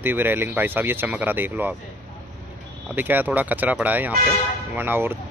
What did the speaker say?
हुई रेलिंग भाई साहब ये चमक रहा, देख लो आप। अभी क्या है थोड़ा कचरा पड़ा है यहाँ पे, वरना और।